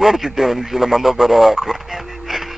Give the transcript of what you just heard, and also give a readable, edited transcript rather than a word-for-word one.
Se lo mandó para abajo.